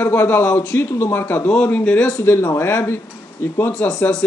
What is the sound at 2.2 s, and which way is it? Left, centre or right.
Speech, left.